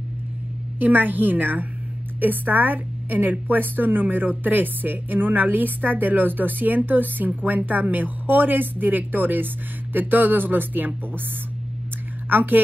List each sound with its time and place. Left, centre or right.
0.7 s a woman's voice: right
12.3 s a woman's voice: right